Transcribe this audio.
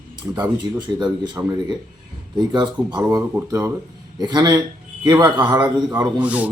দাবি ছিল, সেই দাবিকে সামনে রেখে তো এই কাজ খুব ভালোভাবে করতে হবে। এখানে কে বা কাহারা যদি কারো কোনো।